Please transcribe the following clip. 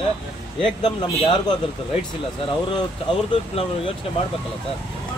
ಏಕ್ದಮ್ ನಮ್ಗೆ ಯಾರಿಗೂ ಅದ್ರದ್ದು ರೈಟ್ಸ್ ಇಲ್ಲ ಸರ್. ಅವ್ರದ್ದು ನಾವು ಯೋಚನೆ ಮಾಡಬೇಕಲ್ಲ ಸರ್.